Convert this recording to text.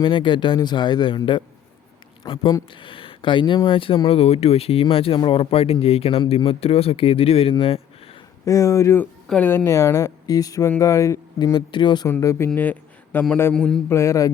ടീമിനെ കയറ്റാനും സാധ്യതയുണ്ട്. അപ്പം കഴിഞ്ഞ മാച്ച് നമ്മൾ തോറ്റു, പക്ഷേ ഈ മാച്ച് നമ്മൾ ഉറപ്പായിട്ടും ജയിക്കണം. ദിമിത്രിയോസൊക്കെ എതിര് വരുന്ന ഒരു കളി തന്നെയാണ്. ഈസ്റ്റ് ബംഗാളിൽ ദിമിത്രിയോസ് ഉണ്ട്, പിന്നെ നമ്മുടെ മുൻ പ്ലെയറായ.